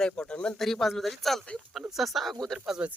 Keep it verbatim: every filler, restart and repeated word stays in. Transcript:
Powder नंतरही पाजलं तरी चालतंय, पण जसं अगोदर पाजवायचं.